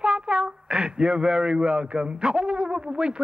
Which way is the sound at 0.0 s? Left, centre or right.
Right.